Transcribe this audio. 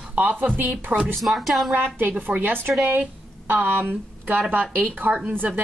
Off of the produce markdown rack day before yesterday. Got about 8 cartons of